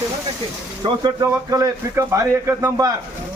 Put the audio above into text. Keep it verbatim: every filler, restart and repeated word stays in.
चौसष्टचं वक्कल आहे, पिकअप भारी, एकच नंबर.